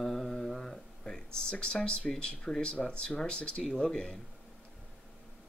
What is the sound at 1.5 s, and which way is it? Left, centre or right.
Speech, centre.